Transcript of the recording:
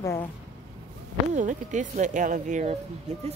Ooh, look at this little aloe vera. Is this